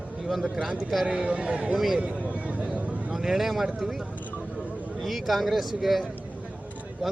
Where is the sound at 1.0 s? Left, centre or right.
Right.